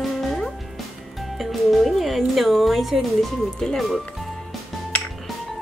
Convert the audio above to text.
Hola, no, eso no se mete la boca.